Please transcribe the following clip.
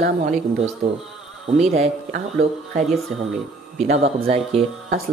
अस्सलामुअलैकुम दोस्तों, उम्मीद है कि आप लोग खैरियत से होंगे। बिना वक्त ज़ाया किए।